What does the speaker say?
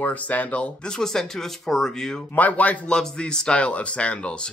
Sandal. This was sent to us for review. My wife loves these style of sandals.